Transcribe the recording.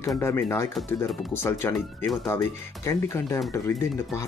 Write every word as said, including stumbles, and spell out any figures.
කණ්ඩායමේ නායකත්වය දරපු කුසල් ජනිත් මේ වතාවේ කැන්ඩි කණ්ඩායමට රිදෙන්න පහර.